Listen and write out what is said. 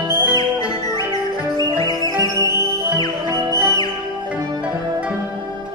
(no speech)